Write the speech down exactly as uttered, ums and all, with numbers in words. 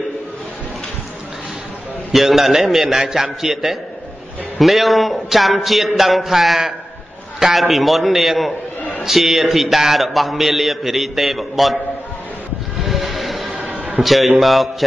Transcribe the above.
យើងនៅនេះមានណាចាំជាតិទេ? នាងចាំជាតិដឹងថាកាលពីមុននាងជាធីតារបស់មាលាភិរីទេវបុត្រ អញ្ជើញមក។